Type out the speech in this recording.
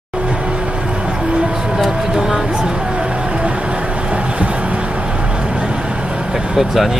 Sú dávky domáci. Tak choď za ním.